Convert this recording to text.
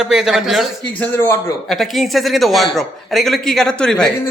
পেয়ে যাবেন viewers. King সাইজের ওয়ার্ডরোব। একটা কিং সাইজের কিন্তু ওয়ার্ডরোব। আর এগুলো কি কাঠের তৈরি ভাই? কিন্তু।